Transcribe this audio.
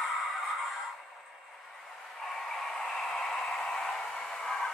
(no speech)